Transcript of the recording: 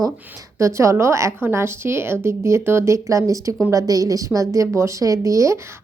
তো চলো এখন আসছি ওদিক দিয়ে, তো দেখলাম মিষ্টি কুমড়া দিয়ে ইলিশ মাছ দিয়ে বসে দিয়ে।